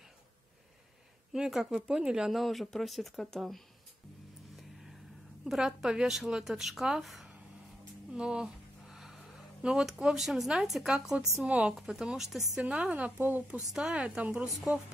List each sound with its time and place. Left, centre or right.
1.3 s speech: centre
2.3 s speech: centre
5.4 s speech: centre
8.1 s a sound: centre
9.6 s speech: centre
11.4 s speech: centre
11.7 s speech: centre
12.6 s speech: right
13.2 s speech: right
13.7 s speech: centre